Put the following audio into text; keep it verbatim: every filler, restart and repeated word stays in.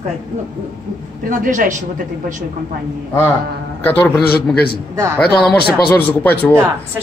Ну, принадлежащей вот этой большой компании. А, которой принадлежит магазин. Да. да, Поэтому она может себе позволить закупать его. Да.